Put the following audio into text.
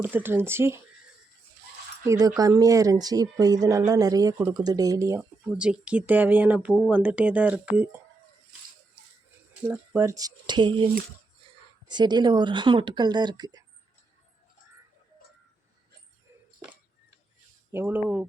கொடுத்துட்டு இருந்துச்சு. இது கம்மியாக இருந்துச்சு. இப்போ இது நல்லா நிறைய கொடுக்குது. டெய்லியும் பூஜைக்கு தேவையான பூ வந்துகிட்டே தான் இருக்குது. நல்லா பறிச்சுட்டே செடியில் ஒரு மொட்டுக்கள் தான் இருக்குது. எவ்வளோ.